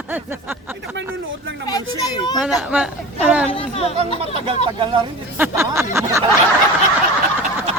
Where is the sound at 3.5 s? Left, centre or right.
Left.